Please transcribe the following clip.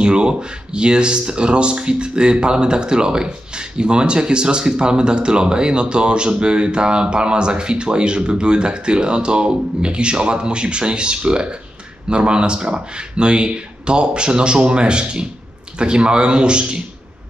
Nilu jest rozkwit palmy daktylowej. I w momencie, jak jest rozkwit palmy daktylowej, no to żeby ta palma zakwitła i żeby były daktyle, no to jakiś owad musi przenieść pyłek. Normalna sprawa. No i to przenoszą meszki, takie małe muszki.